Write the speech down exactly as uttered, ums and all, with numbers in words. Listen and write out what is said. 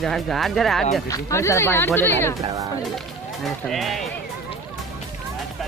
हट जा, हट जा, हट जा। अरे साला बाई बोले। अरे।